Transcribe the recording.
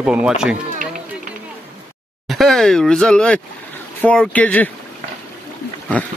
Keep on watching. Hey, result, hey, 4 kg.